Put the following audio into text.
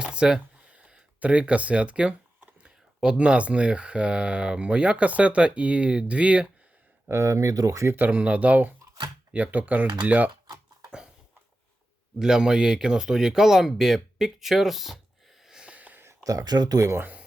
Це три касетки. Одна з них моя касета, і дві мій друг Віктор надав, як то кажуть, для моєї кіностудії Columbia Pictures. Так, жартуємо.